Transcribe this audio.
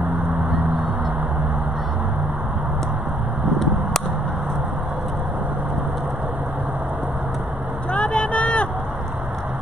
Good job, Emma!